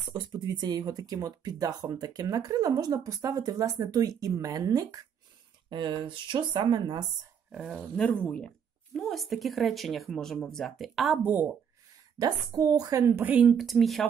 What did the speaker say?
Ось подивіться, я його таким от піддахом таким накрила, можна поставити, власне, той іменник, що саме нас нервує. Ну, ось в таких реченнях можемо взяти. Або Das Kochen bringt mich.